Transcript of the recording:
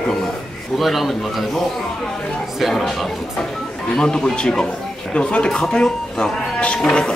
うまい。五大ラーメンの中でも背脂がダントツ。今んとこ1位かも。でもそうやって偏った思考だから。